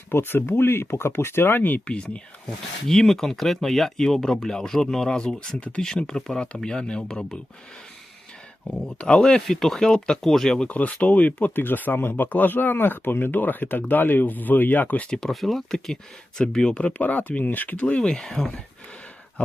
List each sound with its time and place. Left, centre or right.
0.1 s speech: left
2.8 s speech: centre
5.5 s speech: left
6.1 s speech: centre
8.6 s speech: centre
10.7 s speech: left
15.3 s speech: centre
16.8 s speech: left
17.7 s speech: left